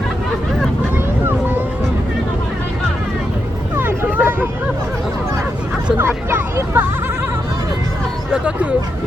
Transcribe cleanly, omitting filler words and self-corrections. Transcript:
ฉัน ใหญ่มาก แล้วก็คือ